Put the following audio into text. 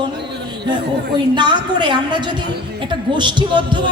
ওই না করে আমরা যদি একটা গোষ্ঠীবদ্ধ।